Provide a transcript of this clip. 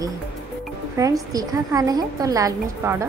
Friends, तीखा खाना है तो लाल मिर्च पाउडर।